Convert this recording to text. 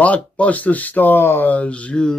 Blockbuster stars, you.